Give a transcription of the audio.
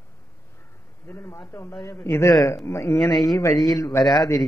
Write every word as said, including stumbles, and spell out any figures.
ഇതിനൊരു മാറ്റം ഉണ്ടായേ പറ്റൂ. ഇത് ഇങ്ങനെ ഈ വഴിയിൽ വരാതിരിക്കാൻ.